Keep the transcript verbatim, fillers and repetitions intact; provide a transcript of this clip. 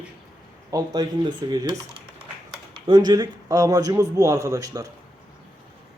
Alttakini de sökeceğiz. Öncelik amacımız bu arkadaşlar.